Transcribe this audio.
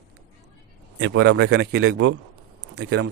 এরপর আমরা এখানে কি লিখব? এখানে।